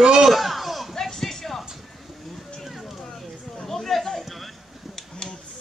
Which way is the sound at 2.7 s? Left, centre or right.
Centre.